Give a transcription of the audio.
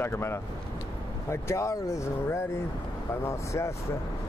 Sacramento. My daughter lives in Redding by Mount Shasta.